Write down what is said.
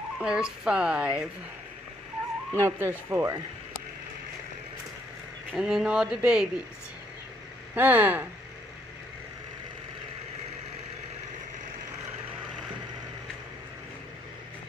There's five. Nope, there's four. And then all the babies. Huh.